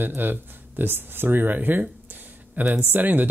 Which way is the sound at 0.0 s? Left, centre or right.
Right.